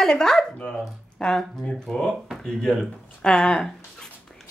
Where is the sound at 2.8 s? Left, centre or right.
Centre.